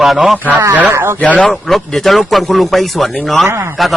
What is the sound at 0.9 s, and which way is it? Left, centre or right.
Speech, right.